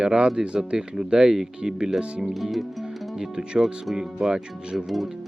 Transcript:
Я радий за тих людей, які біля сім'ї, діточок своїх бачать, живуть.